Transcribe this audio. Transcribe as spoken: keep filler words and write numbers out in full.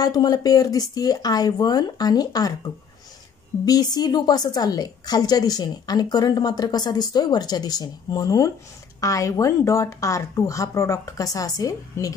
काय तुम्हाला पेअर दिसतीये I one आणि R two B C loop असं चाललंय खालच्या दिशेने आणि करंट मात्र कसा दिसतोय वरच्या दिशेने म्हणून I one dot R two हा प्रॉडक्ट कसा असेल निगेटिव्ह.